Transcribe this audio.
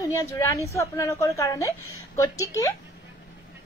ধুনীয়া যোৰা আনিছো আপোনালোকৰ কাৰণে, গতিকে।